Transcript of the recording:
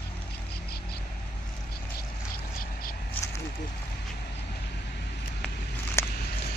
Thank you.